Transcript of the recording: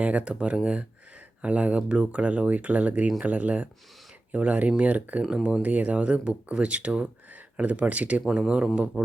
மேகத்தை பாருங்கள், அழகாக ப்ளூ கலரில், ஒயிட் கலரில், க்ரீன் கலரில் எவ்வளோ அருமையாக இருக்குது. நம்ம வந்து ஏதாவது புக்கு வச்சுட்டோ அல்லது படிச்சுட்டே போனோமோ ரொம்ப.